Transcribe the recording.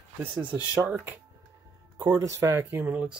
This is a Shark cordless vacuum, and it looks